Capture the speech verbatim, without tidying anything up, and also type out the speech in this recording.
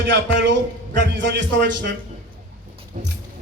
Apelu w garnizonie stołecznym.